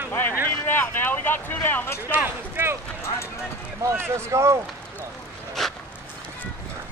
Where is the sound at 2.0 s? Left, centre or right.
Right.